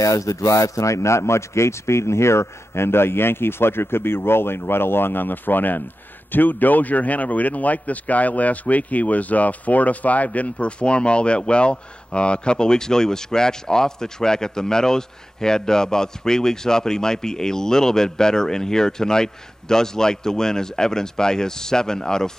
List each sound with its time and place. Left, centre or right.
0.1 s a man's voice: left; by 22.3 s centre